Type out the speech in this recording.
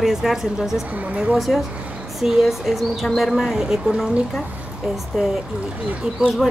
Arriesgarse, entonces como negocios sí es mucha merma económica, y pues bueno.